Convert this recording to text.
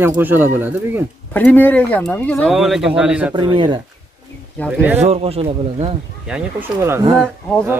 Ham qo'shiqlar bo'ladi bugun. Premyera ekanda bugun. Assalomu alaykum, Dalina. Premyera. Zo'r qo'shiqlar bo'ladi, ha. Yangi qo'shiq bo'ladi. Hozir.